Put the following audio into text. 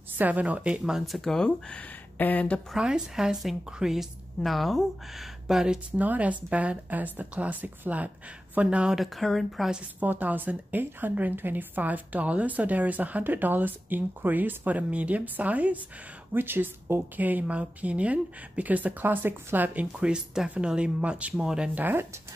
7 or 8 months ago, and the price has increased now, but it's not as bad as the Classic Flap. For now, the current price is $4,825, so there is a $100 increase for the medium size, which is okay in my opinion, because the Classic Flap increased definitely much more than that.